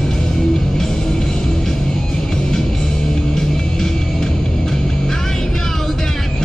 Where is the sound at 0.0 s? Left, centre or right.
Centre.